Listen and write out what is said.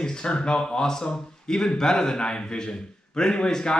It's turning out awesome, even better than I envisioned. But anyways, guys,